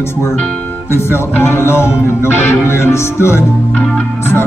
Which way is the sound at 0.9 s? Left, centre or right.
Left.